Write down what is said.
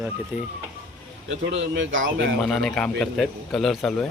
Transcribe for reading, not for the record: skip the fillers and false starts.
किती ये थोडं मैं गाव में किती मनाने काम करतायत. कलर चालू आहे.